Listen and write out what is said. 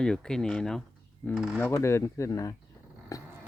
อยู่แค่นี้เนาะเราก็เดินขึ้นนะ